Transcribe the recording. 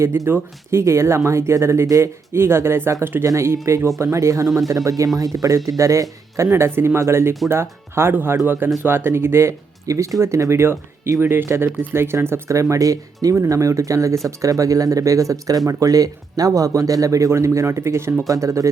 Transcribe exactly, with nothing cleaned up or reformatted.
ಗೆದ್ದಿದ್ದು, ಹೀಗೆ ಎಲ್ಲ ಮಾಹಿತಿ ಅದರಲ್ಲಿದೆ. ಈಗಾಗಲೇ ಸಾಕಷ್ಟು ಜನ ಈ ಪೇಜ್ ಓಪನ್ ಮಾಡಿ ಹನುಮಂತನ ಬಗ್ಗೆ ಮಾಹಿತಿ ಪಡೆಯುತ್ತಿದ್ದಾರೆ. ಕನ್ನಡ ಸಿನಿಮಾಗಳಲ್ಲಿ ಕೂಡ ಹಾಡು ಹಾಡುವ ಕನಸು ಆತನಿಗಿದೆ. ಇವಿಷ್ಟು ಇವತ್ತಿನ ವಿಡಿಯೋ. ಈ ವಿಡಿಯೋ ಇಷ್ಟ ಆದರೆ please like, share, subscribe ಮಾಡಿ. ನೀವು ನಮ್ಮ ಯೂಟ್ಯೂಬ್ ಚಾನಲ್ಗೆ ಸಬ್ಸ್ಕ್ರೈಬ್ ಆಗಿಲ್ಲ ಅಂದರೆ ಬೇಗ ಸಬ್ಸ್ಕ್ರೈಬ್ ಮಾಡ್ಕೊಳ್ಳಿ. ನಾವು ಹಾಕುವಂಥ ಎಲ್ಲ ವಿಡಿಯೋಗಳು ನಿಮಗೆ ನೋಟಿಫಿಕೇಶನ್ ಮುಖಾಂತರ ದೊರೆಯುತ್ತೆ.